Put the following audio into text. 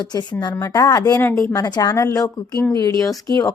వచ్చేసింది అనమాట. అదేనండి, మన ఛానల్లో కుకింగ్ వీడియోస్కి.